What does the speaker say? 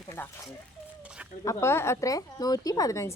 അപ്പോൾ അത്രേ 115.